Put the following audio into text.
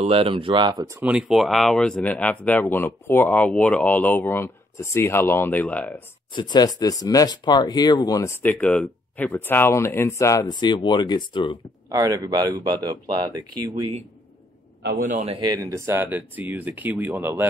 Let them dry for 24 hours, and then after that, we're going to pour our water all over them to see how long they last. To test this mesh part here, we're going to stick a paper towel on the inside to see if water gets through. All right, everybody, we're about to apply the kiwi. I went on ahead and decided to use the kiwi on the left.